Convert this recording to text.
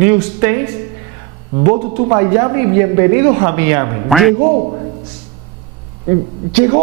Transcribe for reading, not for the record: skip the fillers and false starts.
New States, Welcome to Miami, bienvenidos a Miami. Llegó. Llegó.